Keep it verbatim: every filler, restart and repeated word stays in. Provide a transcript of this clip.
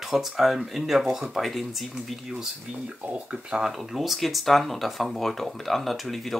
Trotz allem in der Woche bei den sieben Videos wie auch geplant. Und los geht's dann, und da fangen wir heute auch mit an, natürlich wieder.